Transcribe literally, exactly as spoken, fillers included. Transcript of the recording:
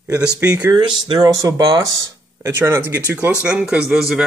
Here are the speakers. They're also Boss. I try not to get too close to them because those have